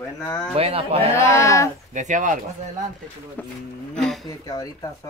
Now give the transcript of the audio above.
Buenas. Buenas, pues. ¿Deseaba algo? Más adelante, no, fíjate que ahorita solo.